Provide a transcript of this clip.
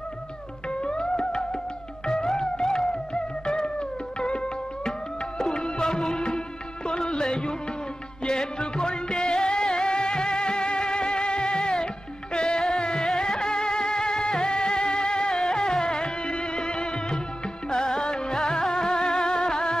துன்பமும் தொல்லையும் ஏற்றுக்கொண்டே.